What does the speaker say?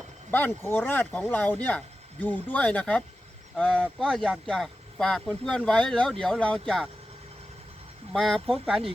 บ้านโคราชของเราเนี่ยอยู่ด้วยนะครับ ก็อยากจะฝากเพื่อนๆไว้แล้วเดี๋ยวเราจะ มาพบกันอีก